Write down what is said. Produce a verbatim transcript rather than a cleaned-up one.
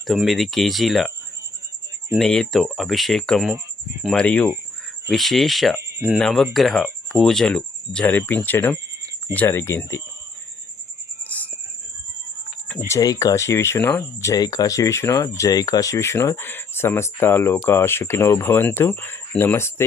తొమ్మిది కేజీల నెయ్యితో అభిషేకము మరియు విశేష నవగ్రహ పూజలు జరిపించడం జరిగింది. జై కాశీ విశ్వనాథ్, జై కాశీ విశ్వనాథ్, జై కాశీ విశ్వనాథ్. సమస్త లోకా సుఖినో భవంతు. నమస్తే.